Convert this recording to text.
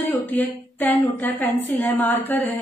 होती है, पेन होता है, पेंसिल है, मार्कर है।